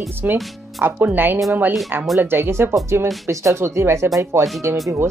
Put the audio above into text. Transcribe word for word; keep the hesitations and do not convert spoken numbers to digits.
इसमें आपको nine M M वाली एमो लग जाएगी। जैसे पबजी में पिस्टल्स होती है वैसे भाई फौजी गेम में भी हो।